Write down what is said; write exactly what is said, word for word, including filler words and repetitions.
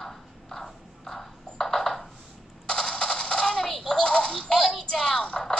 Enemy. Enemy down.